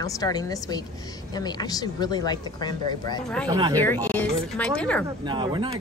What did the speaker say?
Starting this week. Yummy. I actually really like the cranberry bread. All right, here is my dinner. No, we're not.